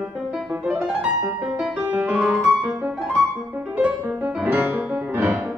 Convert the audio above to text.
(no speech)